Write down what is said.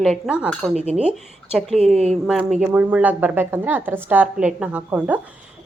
ಪ್ಲೇಟ್ನ ಹಾಕ್ಕೊಂಡಿದ್ದೀನಿ. ಚಕ್ಲಿ ನಮಗೆ ಮುಳ್ಳು ಮುಳ್ಳಾಗಿ ಬರಬೇಕಂದ್ರೆ ಆ ಥರ ಸ್ಟಾರ್ ಪ್ಲೇಟ್ನ ಹಾಕ್ಕೊಂಡು.